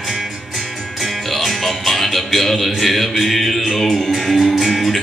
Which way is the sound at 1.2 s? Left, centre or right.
Centre.